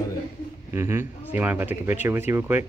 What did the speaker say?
Mm-hmm. So you mind if I take a picture with you real quick?